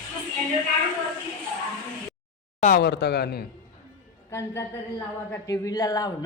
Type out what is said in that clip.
आवडतं गाणे? कंचा तरी लावाचा, टीव्हीला लाव.